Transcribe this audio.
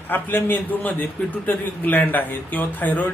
आपल्या मेंदूमध्ये pituitary Gland आहेत किंवा थायरॉइड.